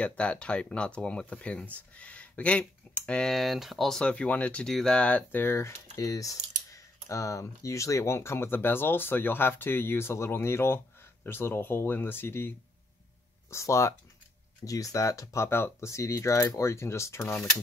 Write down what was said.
Get that type, not the one with the pins. Okay, and also if you wanted to do that, there is, usually it won't come with the bezel, so you'll have to use a little needle. There's a little hole in the CD slot. Use that to pop out the CD drive, or you can just turn on the computer.